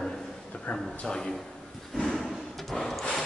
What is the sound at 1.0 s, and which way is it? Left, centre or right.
Speech, centre.